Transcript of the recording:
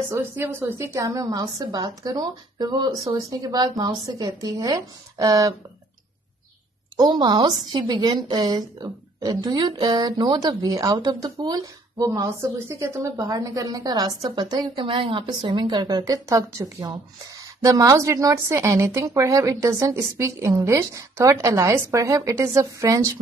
सोचती है, वो सोचती है क्या मैं माउस से बात करूं। फिर वो सोचने के बाद माउस से कहती है, "O mouse," she began, "do you know the way out of the pool?" वो माउस से पूछती है, क्या तुम्हें बाहर निकलने का रास्ता पता है, क्योंकि मैं यहाँ पे स्विमिंग कर करके थक चुकी हूँ। The mouse did not say anything. "Perhaps it doesn't speak English," thought Alice. "Perhaps it is a French."